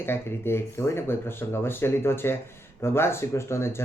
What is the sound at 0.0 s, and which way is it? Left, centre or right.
Speech, left.